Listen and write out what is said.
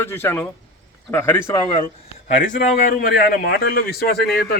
చూశాను. మన హరీష్ రావు గారు మరి ఆయన మాటల్లో విశ్వసనీయత.